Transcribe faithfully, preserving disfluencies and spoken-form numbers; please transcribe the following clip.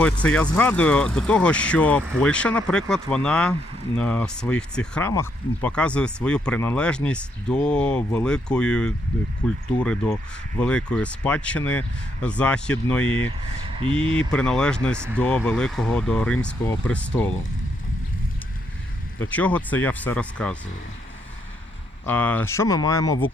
Це я згадую? До того, що Польща, наприклад, вона е, в своїх цих храмах показує свою приналежність до великої культури, до великої спадщини західної і приналежність до великого, до римського престолу. До чого це я все розказую? А що ми маємо в